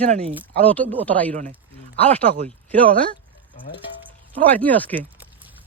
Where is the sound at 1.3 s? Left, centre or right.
Right.